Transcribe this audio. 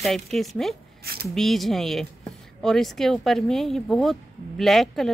Type के इसमें बीज हैं ये। और इसके ऊपर में ये बहुत ब्लैक कलर।